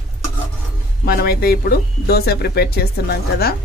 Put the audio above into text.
మనమైతే ఇప్పుడు దోశ ప్రిపేర్ చేస్తున్నాం కదా.